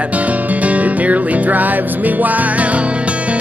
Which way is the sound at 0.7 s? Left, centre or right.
Right.